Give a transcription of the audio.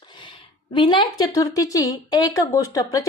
विनायक चतुर्थीची एक गोष्ट.